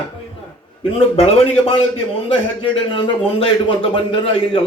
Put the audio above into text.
ಇನ್ನು ಬೆಳವಣಿಗೆ ಮಾಡತ್ತಿ, ಮುಂದೆ ಹೆಜ್ಜೆ ಇಡೋಣ ಅಂದ್ರೆ ಮುಂದೆ ಇಟ್ಕೊಂತ ಬಂದ್ರೆ.